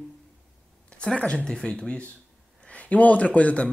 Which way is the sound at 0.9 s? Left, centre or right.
Centre.